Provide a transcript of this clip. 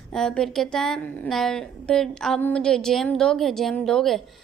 फिर कहता है फिर आप मुझे जेम दोगे, जेम दोगे?